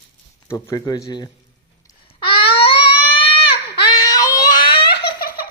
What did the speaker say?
തൊപ്പിയൊക്കെ വെച്ച്.